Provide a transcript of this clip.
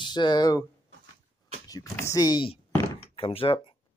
So, as you can see, comes up.